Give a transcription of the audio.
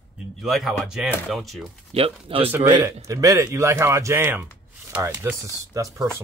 You like how I jam, don't you? Yep. That was great. Just admit it. Admit it. You like how I jam. All right, that's personal.